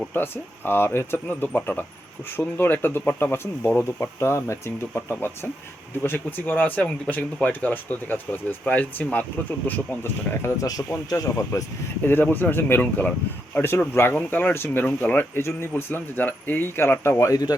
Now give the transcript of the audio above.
আছে। আর এই হচ্ছে আপনার দোপাট্টাটা, খুব সুন্দর একটা দোপাট্টা পাচ্ছেন, বড় দোপাট্টা, ম্যাচিং দোপাট্টা পাচ্ছেন। দুপাশে কুচি করা আছে এবং দুপাশে কিন্তু হোয়াইট কালার সুতো দিয়ে কাজ করা আছে। প্রাইস দিচ্ছি মাত্র 1450 টাকা, 1450 অফার প্রাইস। এই যেটা বলছিলাম, এটা মেরুন কালার, আর এটা ছিল ড্রাগন কালার, এটা হচ্ছে মেরুন কালার। এই জন্যই বলছিলাম যে যারা এই কালারটা, এই দুইটা।